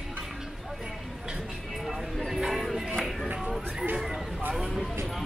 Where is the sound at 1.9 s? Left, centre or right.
Centre.